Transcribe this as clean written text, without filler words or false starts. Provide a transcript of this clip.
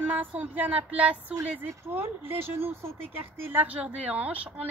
Les mains sont bien à plat sous les épaules, les genoux sont écartés largeur des hanches. On